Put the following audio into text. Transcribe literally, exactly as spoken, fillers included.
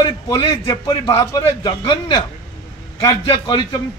Police ଯେପରି ଭାବରେ ଜଘନ୍ୟ କାର୍ଯ୍ୟ କରିଛନ୍ତି।